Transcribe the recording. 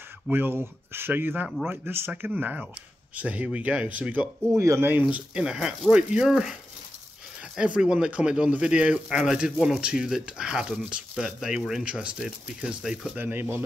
We'll show you that right this second now. So here we go. So we got all your names in a hat right here. Everyone that commented on the video, and I did one or two that hadn't, but they were interested because they put their name on.